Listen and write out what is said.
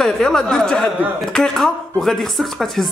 يلا دير التحدي دقيقة وغادي خصك تبقى تهز.